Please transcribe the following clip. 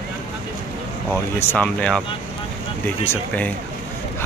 और ये सामने आप देख ही सकते हैं।